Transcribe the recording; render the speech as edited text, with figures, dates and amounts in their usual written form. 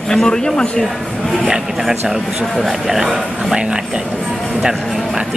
Memorinya masih. Ya kita kan selalu bersyukur aja lah apa yang ada itu. Kita harus menikmati.